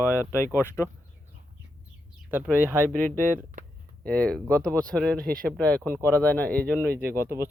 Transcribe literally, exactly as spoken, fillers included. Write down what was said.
হওয়াটাই কষ্ট। তারপরে এই হাইব্রিডের গত বছরের হিসেবটা এখন করা যায় না, এই জন্যই যে গত বছর।